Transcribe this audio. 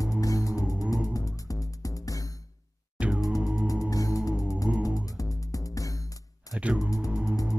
Do. Do.